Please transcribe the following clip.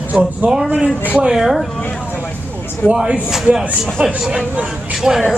So it's Norman and Claire, wife, yes, Claire.